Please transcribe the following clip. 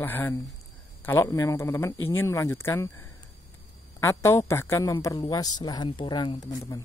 Lahan. Kalau memang teman-teman ingin melanjutkan atau bahkan memperluas lahan porang, teman-teman.